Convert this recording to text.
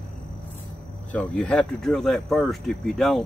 So you have to drill that first. If you don't,